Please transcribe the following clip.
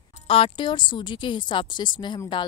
आटे और सूजी के हिसाब से इसमें हम डाल।